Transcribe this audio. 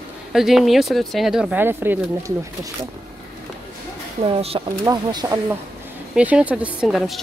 هادو دايرين 199، هادو 4000 ريال البنات الوحدة. شفتوا ما شاء الله ما شاء الله، 269 درهم.